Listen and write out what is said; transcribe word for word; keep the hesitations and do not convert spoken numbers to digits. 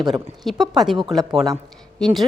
வரும். இப்போ பதிவுக்குள்ளே போகலாம். இன்று.